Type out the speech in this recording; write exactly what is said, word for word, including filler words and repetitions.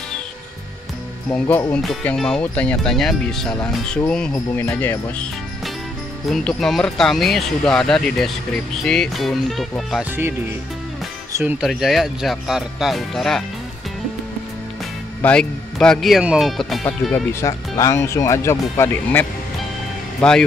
Monggo untuk yang mau tanya-tanya bisa langsung hubungin aja ya bos. Untuk nomor kami sudah ada di deskripsi. Untuk lokasi di Sunterjaya, Jakarta Utara. Baik bagi yang mau ke tempat juga bisa langsung aja buka di map Bayu.